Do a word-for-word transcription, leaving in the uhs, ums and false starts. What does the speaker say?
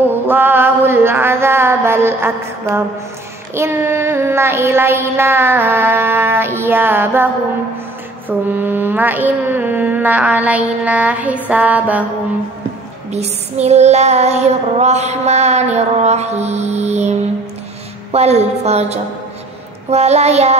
Allahul adzabal akbar. Inna ilaina iyabahum thumma inna alaina hisabahum. Bismillahirrahmanirrahim. Wal fajr wa.